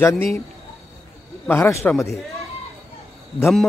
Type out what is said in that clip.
ज्यांनी महाराष्ट्रामध्ये धम्म.